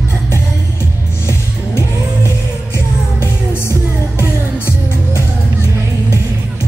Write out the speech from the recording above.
When you come, you slip into a dream.